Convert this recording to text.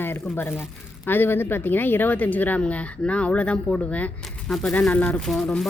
இருக்கும் பாருங்கள். அது வந்து பார்த்திங்கன்னா 25 கிராமுங்க. நான் அவ்வளோதான் போடுவேன், அப்போ தான் நல்லாயிருக்கும். ரொம்ப.